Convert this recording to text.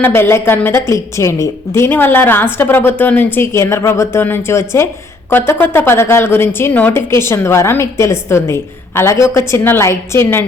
Bell icon మీద click చేయండి. దీనివల్ల రాష్ట్ర ప్రభుత్వం నుంచి, కేంద్ర ప్రభుత్వం నుంచి వచ్చే కొత్త కొత్త పథకాల గురించి నోటిఫికేషన్ ద్వారా మీకు తెలుస్తుంది. అలాగే ఒక చిన్న లైక్ చేయండి.